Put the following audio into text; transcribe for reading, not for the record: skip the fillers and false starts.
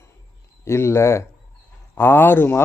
இல்லை 6 மாதம்.